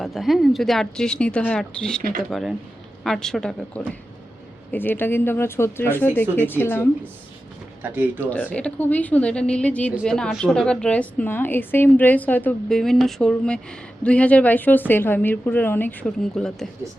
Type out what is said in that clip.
আলাদা। হ্যাঁ, যদি 38 নিতে হয় 38 নিতে পারেন, 800 টাকা করে। এই যে এটা কিন্তু আমরা 36ও দেখিয়েছিলাম। 38ও আছে। এটা খুবই সুন্দর, এটা নিলে জিতবেন। 800 টাকার ড্রেস না, এই সেম ড্রেস হয়তো বিভিন্ন শোরুমে 2000-2200 সেল হয় মিরপুরের অনেক শোরুমগুলোতে।